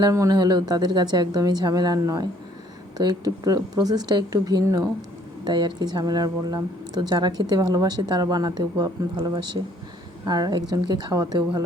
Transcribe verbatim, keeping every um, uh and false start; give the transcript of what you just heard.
মনে হলেও তাদের কাছে একদমই ঝামেলার নয়। তো একটু প্রসেসটা একটু ভিন্ন, তাই আর কি ঝামেলার বললাম। তো যারা খেতে ভালোবাসে তারা বানাতেও ভালোবাসে, আর একজনকে খাওয়াতেও ভালো।